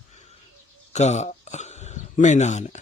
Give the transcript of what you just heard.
ก็ ไม่นาน